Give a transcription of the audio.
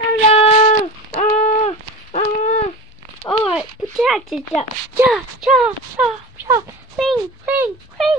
Alright, potato chop, chop, chop, chop, chop, ring, ring, ring.